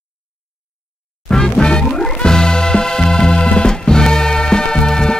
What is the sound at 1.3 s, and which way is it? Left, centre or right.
Music, centre.